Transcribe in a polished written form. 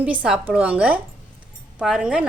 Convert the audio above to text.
சாப்பிடுவாங்க. பாருங்கள்.